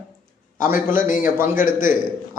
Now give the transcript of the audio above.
அமைப்பில் நீங்கள் பங்கெடுத்து.